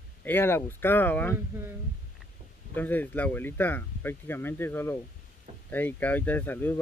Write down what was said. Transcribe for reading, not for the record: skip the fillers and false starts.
Ella la buscaba, ¿va? Entonces la abuelita prácticamente solo está dedicada ahorita de salud.